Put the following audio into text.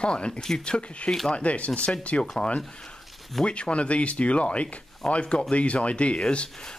Client, if you took a sheet like this and said to your client, which one of these do you like? I've got these ideas.